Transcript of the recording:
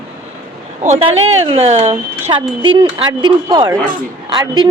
ও তাহলে 7 দিন 8 দিন পর, 8 দিন।